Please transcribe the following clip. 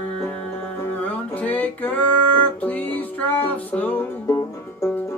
Undertaker, please drive slow.